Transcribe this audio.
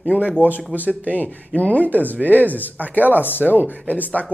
em um negócio que você tem. E muitas vezes aquela ação ela está